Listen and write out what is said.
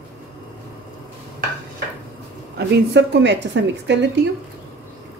अभी इन सबको मैं अच्छा सा मिक्स कर लेती हूँ।